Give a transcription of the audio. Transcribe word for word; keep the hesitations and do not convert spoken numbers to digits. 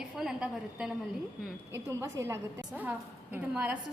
IPhone ಅಂತ ಬರುತ್ತೆ ನಮ್ಮಲ್ಲಿ. ಇದು ತುಂಬಾ ಸೇಲ್ ಆಗುತ್ತೆ. ಹಾ, ಇದು ಮಹಾರಾಷ್ಟ್ರ.